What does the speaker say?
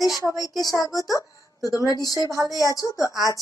সবাইকে স্বাগত। তো তোমরা নিশ্চয়ই ভালোই আছো। তো আজ